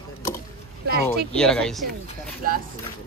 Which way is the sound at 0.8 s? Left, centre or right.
Right.